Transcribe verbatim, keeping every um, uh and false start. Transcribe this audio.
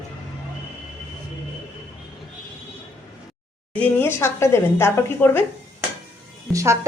ভেজে নিয়ে শাকটা দেবেন, তারপর কি করবেন, শাকটা।